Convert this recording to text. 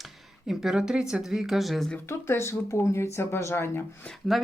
Імператриця, двійка жезлів. Тут теж виповнюється бажання. Навіть